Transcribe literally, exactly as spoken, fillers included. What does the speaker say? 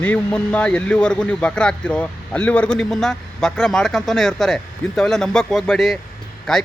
ನಿಮ್ಮನ್ನ ಎಲ್ಲಿವರೆಗೂ ನೀವು ಬಕ್ರ ಆಗ್ತಿರೋ ಅಲ್ಲಿವರೆಗೂ ನಿಮ್ಮನ್ನ ಬಕ್ರ ಮಾಡ್ಕೊಂತಾನೆ ಇರ್ತಾರೆ. ಇಂಥವೆಲ್ಲ ನಂಬಕ್ಕೆ ಹೋಗಬೇಡಿ. ಕಾಯ್.